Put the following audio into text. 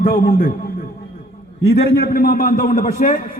ബാന്ധവമുണ്ട്, ഈ തെരഞ്ഞെടുപ്പിലും ആ ബാന്ധവമുണ്ട്. പക്ഷേ